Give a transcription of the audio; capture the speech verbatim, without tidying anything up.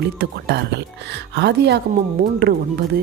ஒளித்து கொண்டார்கள். ஆதியாகமம் மூன்று ஒன்பது.